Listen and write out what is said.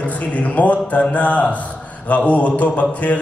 התחיל ללמוד תנ"ך, ראו אותו בכרם.